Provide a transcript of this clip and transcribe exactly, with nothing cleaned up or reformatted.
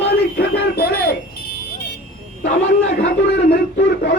নিক্ষেপের পরে, তামান্না খাতুনের মৃত্যুর পরে।